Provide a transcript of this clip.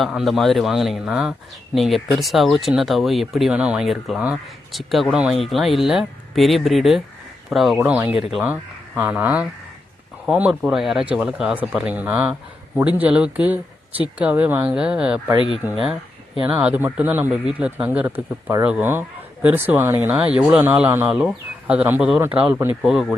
அந்த மாதிரி வாங்கினீங்கன்னா நீங்கள் பெருசாகவோ சின்னதாகவோ எப்படி வேணால் வாங்கியிருக்கலாம். சிக்கா கூட வாங்கிக்கலாம், இல்லை பெரிய ப்ரீடு புறாவை கூட வாங்கியிருக்கலாம். ஆனால் ஹோமர் புறா யாராச்சும் வளர்க்க ஆசைப்பட்றீங்கன்னா முடிஞ்ச அளவுக்கு சிக்காவே வாங்க பழகிக்குங்க. ஏன்னா அது மட்டும்தான் நம்ம வீட்டில் தங்குறதுக்கு பழகும். பெருசு வாங்கினீங்கன்னா எவ்வளோ நாள் ஆனாலும் அது ரொம்ப தூரம் ட்ராவல் பண்ணி போகக்கூடிய.